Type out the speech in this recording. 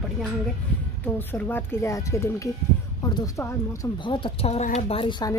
बढ़िया होंगे। तो शुरुआत की जाए आज के दिन की। और दोस्तों आज मौसम बहुत अच्छा हो रहा है, बारिश आने।